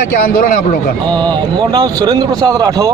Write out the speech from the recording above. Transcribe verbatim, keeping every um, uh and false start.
क्या आंदोलन है आप लोगों का? मोर नाम सुरेंद्र प्रसाद राठौर।